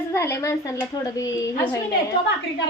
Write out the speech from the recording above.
झालंय माणसांना थोडं बी हे व्हायला. अश्विनी, तो भाकरी.